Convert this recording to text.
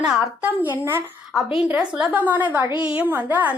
அர்த்தம் என்ன அப்படின்ற சுலபமான வழியையும் வந்து.